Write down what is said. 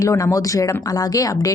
లో నమోదు చేయడం, అలాగే అప్డేట్.